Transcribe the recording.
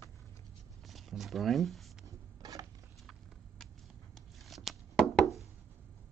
Brian.